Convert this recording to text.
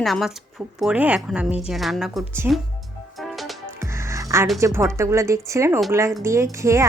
নামাজ পড়ে এখন আমি যে রান্না করছি। আর যে ভর্তাগুলো দেখছিলেন ওগুলা দিয়ে খেয়ে।